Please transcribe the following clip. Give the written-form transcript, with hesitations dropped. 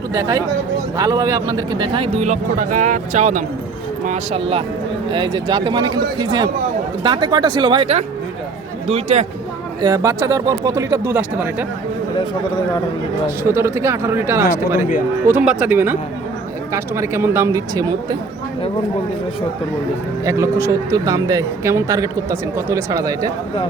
একটু দেখাই, ভালোভাবে আপনাদেরকে দেখাই। 2 লক্ষ টাকা চাওয়া দাম, মাশাল্লাহ। এই যে যাতে মানে কিন্তু ফ্রিজিয়ান। দাঁতে কয়টা ছিল ভাই এটা? দুইটা। বাচ্চা দেওয়ার পর কত লিটার দুধ আসতে পারে এটা? 17 থেকে 18 লিটার। 17 থেকে 18 লিটার আসতে পারে। প্রথম বাচ্চা দিবে না? কাস্টমারে কেমন দাম দিচ্ছে এই মুহূর্তে? এখন বলতেছে 70 বলতেছে। 1,70,000 দাম দেয়। কেমন টার্গেট করতেছেন, কত হলে ছাড়া যায় এটা?